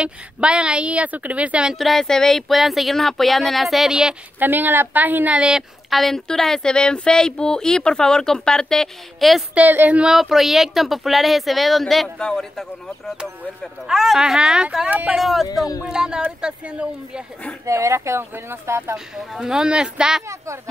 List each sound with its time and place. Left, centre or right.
0.0 s a woman's voice: right
1.8 s speech: centre
4.4 s speech: right
5.9 s speech: centre
9.2 s speech: centre
13.8 s speech: centre
15.9 s a woman's voice: centre
17.6 s speech: right
18.3 s speech: right
19.1 s speech: centre